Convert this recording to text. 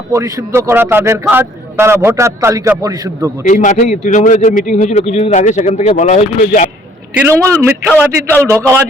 পরিশুদ্ধ করা তাদের কাজ, তারা ভোটার তালিকা পরিশুদ্ধ করছে। এই মাঠেই তৃণমূলের যে মিটিং হয়েছিল কিছুদিন আগে, সেখান থেকে বলা হয়েছিল যে তৃণমূল মিথ্যাবাদী দল, ধোকাবাজি।